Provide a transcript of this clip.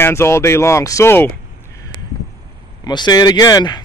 Hands all day long. So I'm gonna say it again.